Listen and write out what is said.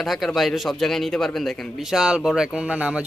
ঢাকার বাইরে সব জায়গায় নিতে পারবেন। দেখেন বিশাল বড় এক ওড়না, নামাজি।